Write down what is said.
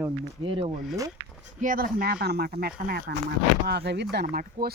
వేరే వాళ్ళు గేదెలకు మేత అనమాట, మెట్ట మేత అనమాట, బాగా విద్ద అనమాట. కోసి.